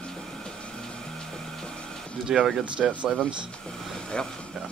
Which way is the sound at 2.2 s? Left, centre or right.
Centre.